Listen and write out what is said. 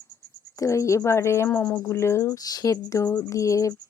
তো এবারে মোমোগুলো সেদ্ধ দিয়ে।